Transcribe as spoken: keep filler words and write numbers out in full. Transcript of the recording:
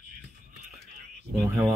Com relação